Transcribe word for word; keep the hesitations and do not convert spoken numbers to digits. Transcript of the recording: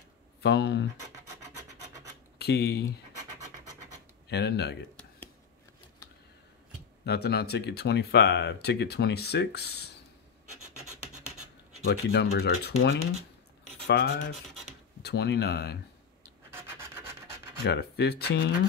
Phone, key, and a nugget. Nothing on ticket twenty-five. Ticket twenty-six. Lucky numbers are twenty, five, twenty-nine. Got a fifteen.